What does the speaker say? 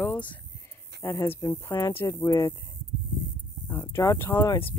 That has been planted with drought-tolerant